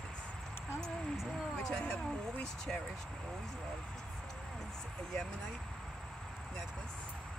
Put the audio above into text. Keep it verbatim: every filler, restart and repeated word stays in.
Which I have always cherished and always loved. It's a Yemenite necklace.